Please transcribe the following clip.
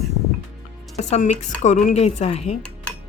असा मिक्स करून घ्यायचा आहे.